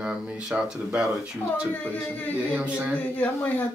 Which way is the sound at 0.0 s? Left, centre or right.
Centre.